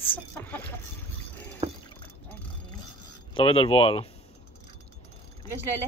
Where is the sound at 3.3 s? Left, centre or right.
Centre.